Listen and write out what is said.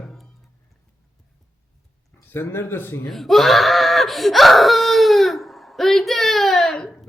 Sen neredesin ya? Aa! Aa! Öldüm.